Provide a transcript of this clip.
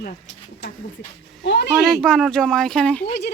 অনেক বানর জমা এখানে।